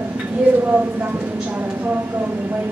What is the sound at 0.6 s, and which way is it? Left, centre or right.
A woman's voice, centre.